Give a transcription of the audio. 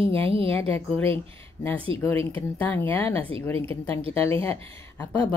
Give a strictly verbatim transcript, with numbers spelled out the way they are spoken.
Nyai ya, dia goreng nasi goreng kentang ya, nasi goreng kentang. Kita lihat apa.